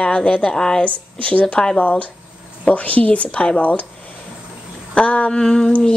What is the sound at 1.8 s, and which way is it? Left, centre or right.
Speech, left.